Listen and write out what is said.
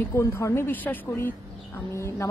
কোন ধর্মে বিশ্বাস করি, আমি।